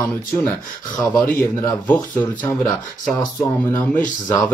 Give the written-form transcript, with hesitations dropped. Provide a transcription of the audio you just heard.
Իշխանությունը խավարի եւ նրա ողջ զորության վրա։ Սա Աստծո ամենամեծ։